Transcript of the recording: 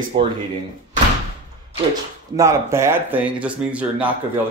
Baseboard heating, which not a bad thing. It just means you're not going to be able to